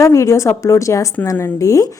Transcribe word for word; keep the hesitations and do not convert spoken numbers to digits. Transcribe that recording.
Videos upload చేస్తున్నానండి.